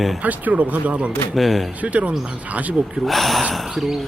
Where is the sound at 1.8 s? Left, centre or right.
Right.